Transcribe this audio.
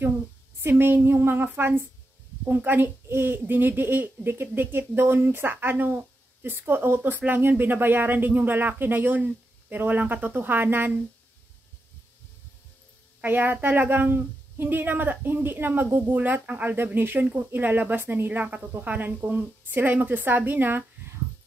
Yung si Maine, yung mga fans, kung dikit-dikit doon sa ano, Diyos ko, utos lang yun, binabayaran din yung lalaki na yun, pero walang katotohanan. Kaya talagang hindi na magugulat ang AlDub Nation kung ilalabas na nila ang katotohanan, kung sila ay magsasabi na.